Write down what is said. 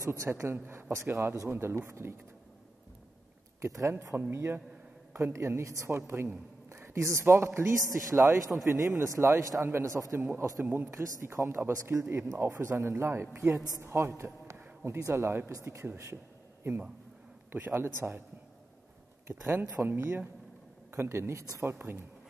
Zetteln, was gerade so in der Luft liegt. Getrennt von mir könnt ihr nichts vollbringen. Dieses Wort liest sich leicht und wir nehmen es leicht an, wenn es aus dem Mund Christi kommt, aber es gilt eben auch für seinen Leib, jetzt, heute. Und dieser Leib ist die Kirche, immer, durch alle Zeiten. Getrennt von mir könnt ihr nichts vollbringen.